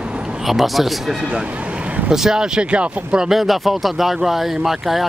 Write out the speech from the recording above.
Abastecer a cidade. Você acha que o problema da falta d'água em Macaé